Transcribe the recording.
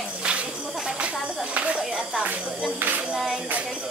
Dia semua sampai kasar sebab semua tak boleh datang. So, dengan